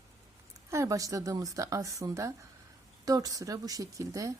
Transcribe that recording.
Her başladığımızda aslında 4 sıra bu şekilde.